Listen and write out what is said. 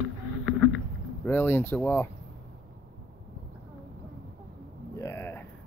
Really into war. Yeah.